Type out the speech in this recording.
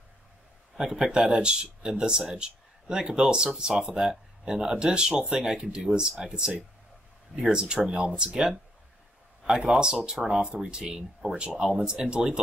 I can pick that edge and this edge. Then I can build a surface off of that. And an additional thing I can do is I could say, here's the trimming elements again. I could also turn off the retain original elements and delete